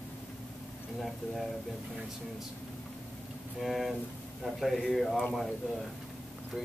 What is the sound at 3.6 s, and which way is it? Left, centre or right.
Speech, centre.